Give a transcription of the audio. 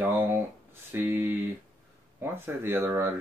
Don't see. I want to say the other writer's